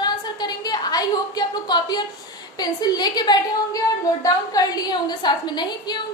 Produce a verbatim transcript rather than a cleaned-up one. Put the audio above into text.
Answer करेंगे। I hope कि आप लोग कॉपी और पेंसिल लेके बैठे होंगे और नोट डाउन कर लिए होंगे, साथ में नहीं किए होंगे।